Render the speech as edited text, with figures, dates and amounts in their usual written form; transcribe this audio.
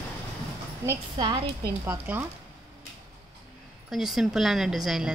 Next saree print பார்க்கலாம். கொஞ்சம் சிம்பிளான டிசைனில்.